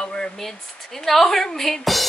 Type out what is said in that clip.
Our midst. In our midst.